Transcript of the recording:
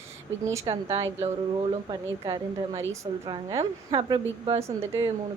விக்னேஷ்காந்த் தான் இதில் ஒரு ரோலும் பண்ணியிருக்காருன்ற மாதிரி சொல்கிறாங்க. அப்புறம் பிக் பாஸ் வந்துட்டு 3